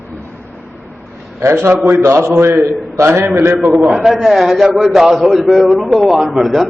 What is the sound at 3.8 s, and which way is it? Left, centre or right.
A man's voice, centre.